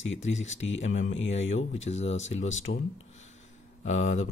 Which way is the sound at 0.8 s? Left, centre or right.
Left.